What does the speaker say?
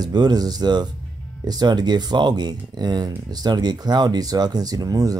Buildings and stuff, it started to get foggy and it started to get cloudy, so I couldn't see the moons.